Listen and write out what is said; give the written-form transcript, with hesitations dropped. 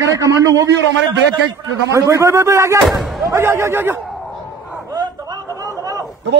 Commando वो भी और हमारे ब्रेक के कमांडो। भाई भाई भाई, आ गया आ गया आ गया।